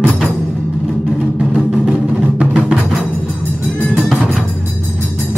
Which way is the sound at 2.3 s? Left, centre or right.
Centre.